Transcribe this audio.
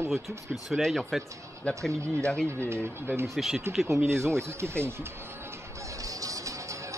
Tout, parce que le soleil, en fait, l'après-midi, il arrive et il va nous sécher toutes les combinaisons et tout ce qui traîne ici.